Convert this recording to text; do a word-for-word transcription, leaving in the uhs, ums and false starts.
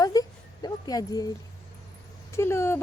दे. बघ ती आजी येईल. चिलू.